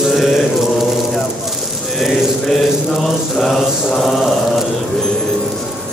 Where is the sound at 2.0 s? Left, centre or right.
Centre.